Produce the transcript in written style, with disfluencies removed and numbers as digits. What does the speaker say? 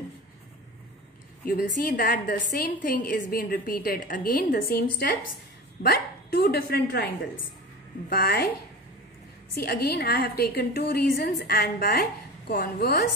You will see that the same thing is being repeated again, the same steps, but two different triangles. By, see again I have taken two reasons and by converse.